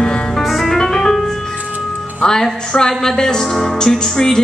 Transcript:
I have tried my best to treat